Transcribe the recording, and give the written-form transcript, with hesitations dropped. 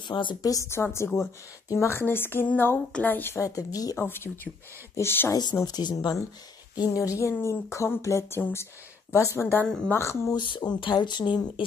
Phase bis 20 Uhr. Wir machen es genau gleich weiter wie auf YouTube. Wir scheißen auf diesen Bann. Wir ignorieren ihn komplett, Jungs. Was man dann machen muss, um teilzunehmen, ist